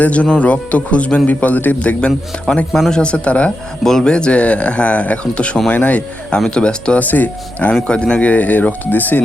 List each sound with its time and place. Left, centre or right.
0.0 s speech: left
3.0 s speech: left
3.8 s speech: centre; by 6.4 s left
6.4 s speech: centre
7.0 s speech: left
7.9 s speech: centre; by 9.2 s left